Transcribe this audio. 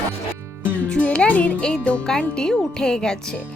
জুয়েলারির এই দোকানটি উঠে গেছে।